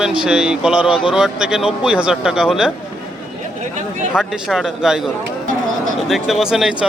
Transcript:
সেই কলারোয়া গরুহাট থেকে 90,000 টাকা হলে হাড্ডি ষাড় গাই গরু। তো দেখতে পাচ্ছেন এই।